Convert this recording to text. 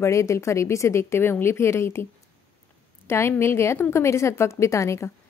बड़े दिल फरेबी से देखते हुए उंगली फेर रही थी। टाइम मिल गया तुमको मेरे साथ वक्त बिताने का।